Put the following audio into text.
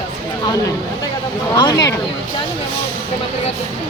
అవును. అంతే కదమ్మా? అవును మేడం. ఈ విషయాన్ని మేము ముఖ్యమంత్రి గారి దృష్టికి.